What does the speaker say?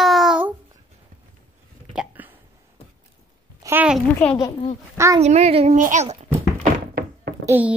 Yeah. Hey, you can't get me. I'm the murderer man. Idiot.